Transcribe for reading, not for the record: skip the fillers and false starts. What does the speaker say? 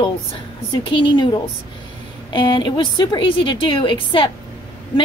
Zucchini noodles. And it was super easy to do, except